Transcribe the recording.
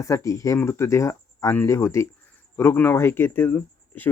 साठी हे मृतदेह आणले होते. रुग्णवाहिकेतून.